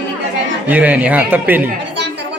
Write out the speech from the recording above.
हिराणी, हा, तपेली.